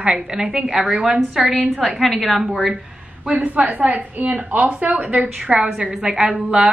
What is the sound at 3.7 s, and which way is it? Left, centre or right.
A woman's voice, right.